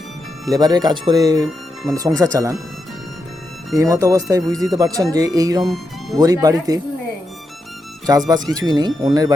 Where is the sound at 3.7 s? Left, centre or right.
Centre.